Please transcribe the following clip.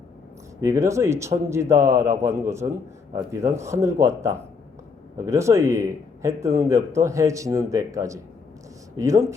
그래서 이 천지다라고 하는 것은 비단 하늘과 땅, 그래서 이 해 뜨는 데부터 해 지는 데까지 이런.